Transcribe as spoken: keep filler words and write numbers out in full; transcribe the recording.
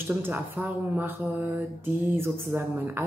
Bestimmte Erfahrungen mache, die sozusagen mein